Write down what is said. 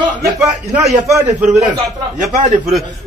Non, il n'y a pas de problème. Il n'y a pas de problème.